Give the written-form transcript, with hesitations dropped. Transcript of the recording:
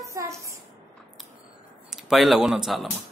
पहिला कोणाचा आला मग?